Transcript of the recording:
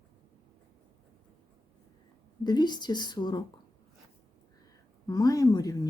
240. Маємо рівняння.